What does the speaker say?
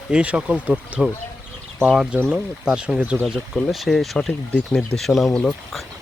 এই সকল তথ্য পাওয়ার জন্য তার সঙ্গে যোগাযোগ করলে সে সঠিক দিক নির্দেশনামূলক।